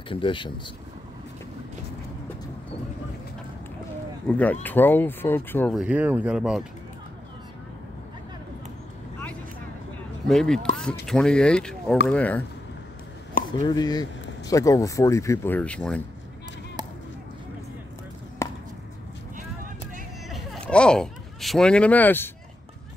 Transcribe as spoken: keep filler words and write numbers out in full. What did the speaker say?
Conditions. We've got twelve folks over here. We got about maybe twenty-eight over there. thirty-eight. It's like over forty people here this morning. Oh, swing and a miss.